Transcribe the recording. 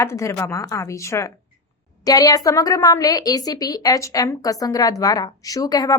હાથ ધરવામાં આવી છે. ત્યારે આ સમગ્ર મામલે એસીપી એચ.એમ. કસંગરા દ્વારા શું કહેવા